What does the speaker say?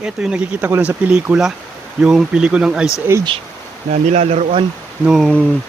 Ito yung nakikita ko lang sa pelikula, yung pelikulang Ice Age na nilalaruan nung